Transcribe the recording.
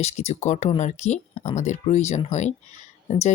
বেশ কিছু কটন আর কি আমাদের প্রয়োজন হয়। যাই।